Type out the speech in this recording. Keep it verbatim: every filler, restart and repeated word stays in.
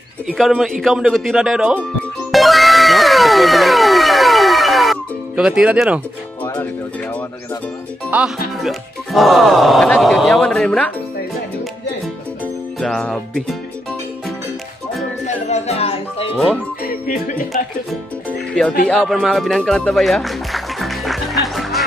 Ikaw naman, ikaw mo nagtira dahil oh. No? Ikaw katira diyan oh. Wala, gitiyawan na kita ko na. Ah. Kana gitiyawan na rin mo na. Grabe. Oh. Tiyaw-tiyaw pa mga kabinangkal na tabay ah.